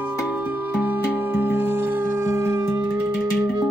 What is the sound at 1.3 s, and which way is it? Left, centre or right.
Music, right.